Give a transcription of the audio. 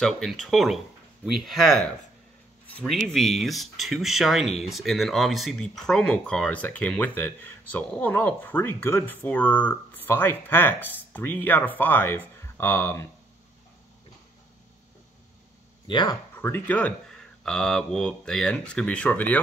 So in total, we have 3 Vs, 2 shinies, and then obviously the promo cards that came with it. So all in all, pretty good for 5 packs. 3 out of 5. Yeah, pretty good. Well, again, it's going to be a short video.